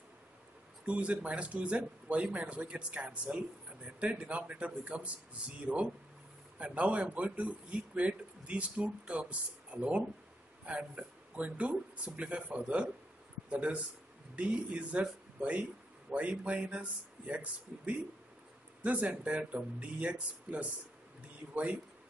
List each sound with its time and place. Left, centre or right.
0.8 s a man's voice: right
6.6 s a man's voice: right